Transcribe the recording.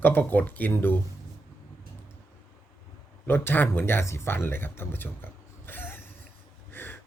ก็ปรากฏกินดู รสชาติเหมือนยาสีฟันเลยครับท่านผู้ชมครับ